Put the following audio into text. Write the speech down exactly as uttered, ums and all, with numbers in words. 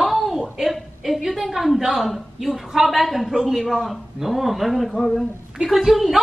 No, if if you think I'm dumb, you call back and prove me wrong. No, I'm not gonna call back. Because you know.